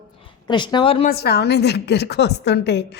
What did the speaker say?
కృష్ణవర్మ శ్రావణి దగ్గరకు వస్తుంటే.